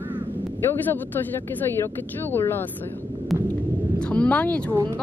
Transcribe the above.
여기서부터 시작해서 이렇게 쭉 올라왔어요. 전망이 좋은.